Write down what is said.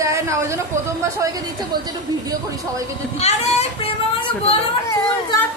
দেয় না, ওই জন্য প্রথমবার সবাইকে দিচ্ছে, বলছে একটু ভিডিও করি সবাইকে যদি। আরে প্রেম আমাকে বল, আমার চুল।